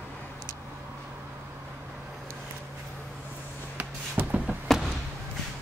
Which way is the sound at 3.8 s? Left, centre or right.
Right.